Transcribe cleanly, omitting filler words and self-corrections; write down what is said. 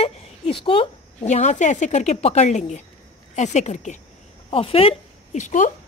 इसको यहाँ से ऐसे करके पकड़ लेंगे, ऐसे करके, और फिर इसको।